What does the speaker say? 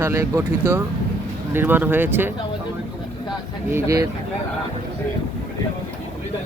সালে গঠিত, নির্মাণ হয়েছে। এই যে।